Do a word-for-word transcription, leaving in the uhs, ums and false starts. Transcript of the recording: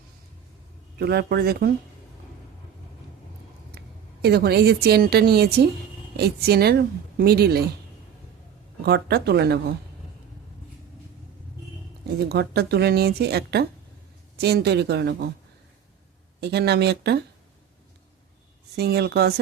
তোলার পরে দেখুন, এই দেখুন, এই যে চেনটা নিয়েছি, এই চেনের মিডিলে ঘরটা তুলে নেব। এই যে ঘরটা তুলে নিয়েছি, একটা চেন তৈরি করে নেব। এখানে আমি একটা সিঙ্গেল ক্রসে।